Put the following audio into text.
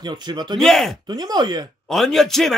Nie otrzyma, to nie moje. On nie otrzyma.